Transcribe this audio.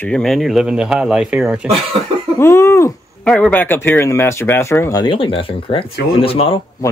Man, you're living the high life here, aren't you? Woo! All right, we're back up here in the master bathroom. The only bathroom, correct? In this It's the only one. model?